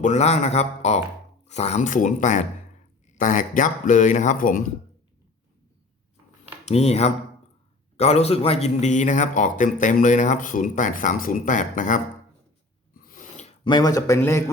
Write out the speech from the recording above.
บนล่างนะครับ ออก 308 แตกยับเลยนะครับผม นี่ครับ ก็รู้สึกว่ายินดีนะครับ ออกเต็มๆเลยนะครับ 08308 นะครับ ไม่ว่าจะเป็นเลข